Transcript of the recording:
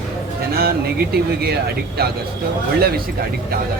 ಜನ ನೆಗೆಟಿವ್ಗೆ ಅಡಿಕ್ಟ್ ಆಗೋಷ್ಟು ಒಳ್ಳೆ ವಿಷಯಕ್ಕೆ ಅಡಿಕ್ಟ್ ಆಗಲ್ಲ.